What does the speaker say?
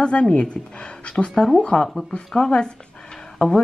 Заметить, что старуха выпускалась в